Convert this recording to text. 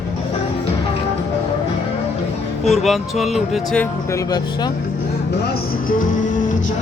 পূর্বাঞ্চল উঠেছে হোটেল ব্যবসা।